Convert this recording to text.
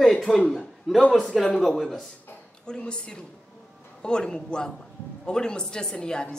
Etonnya ndaba osigalamu nga weebase. Oli musiru oba oli mugwagwa oba oli mu sitenseni ya.